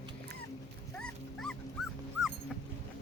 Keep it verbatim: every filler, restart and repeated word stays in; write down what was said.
(no speech)